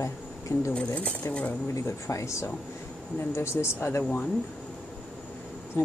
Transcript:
I can do with it. They were a really good price. So, and then there's this other one.